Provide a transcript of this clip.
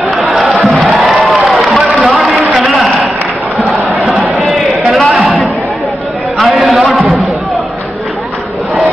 But not in Kannada. Kannada, I will not.